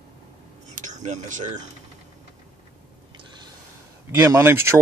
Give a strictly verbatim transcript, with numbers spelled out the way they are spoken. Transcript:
Turn down this air. Again, my name's Troy.